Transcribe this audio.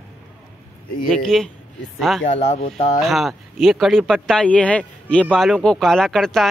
देखिए इससे क्या लाभ होता है? हाँ, ये कड़ी पत्ता ये है, ये बालों को काला करता है।